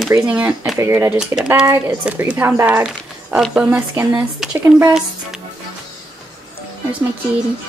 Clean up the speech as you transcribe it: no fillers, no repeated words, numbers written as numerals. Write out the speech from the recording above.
Freezing it, I figured I'd just get a bag. It's a 3-pound bag of boneless, skinless chicken breasts. There's my kitty.